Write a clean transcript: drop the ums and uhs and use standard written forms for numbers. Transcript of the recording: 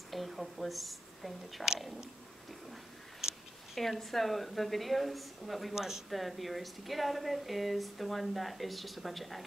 A hopeless thing to try and do. And so the videos, what we want the viewers to get out of it is the one that is just a bunch of